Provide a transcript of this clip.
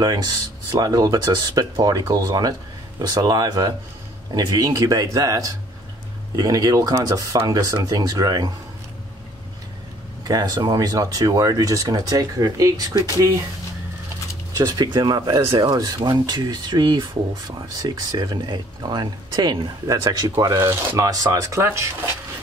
Blowing slight little bits of spit particles on it, your saliva, and if you incubate that, you're going to get all kinds of fungus and things growing. Okay, so mommy's not too worried. We're just going to take her eggs quickly. Just pick them up as they are. Just 1, 2, 3, 4, 5, 6, 7, 8, 9, 10. That's actually quite a nice size clutch.